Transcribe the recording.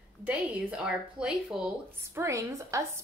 Days are playful, springs a